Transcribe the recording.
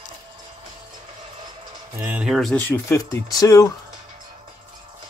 And here's issue 52.